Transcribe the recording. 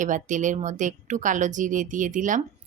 এবার তেলের মধ্যে একটু কালো জিরে দিয়ে দিলাম।